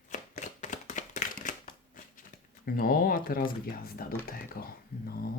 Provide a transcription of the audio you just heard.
No, a teraz gwiazda do tego. No.